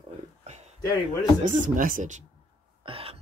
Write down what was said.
Daddy, what is it? What's this message?